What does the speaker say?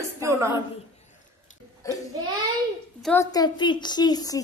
Spionari. Dote pičisi.